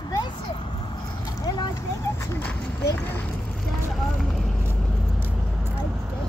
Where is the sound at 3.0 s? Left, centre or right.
Left.